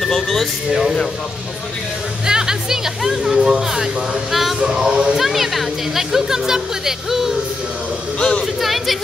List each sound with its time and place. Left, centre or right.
0.0 s speech: centre
0.7 s speech: centre
2.2 s speech: centre
4.3 s music: centre
4.6 s speech: right
5.1 s speech: centre
8.2 s speech: centre
8.5 s speech: centre